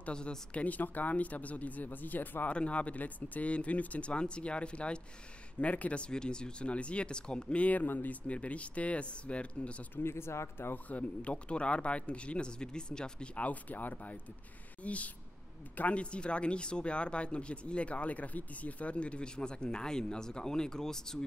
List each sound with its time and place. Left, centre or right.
0.1 s speech: centre; by 2.5 s left
2.5 s speech: left
10.0 s speech: left
10.7 s speech: left; by 21.3 s centre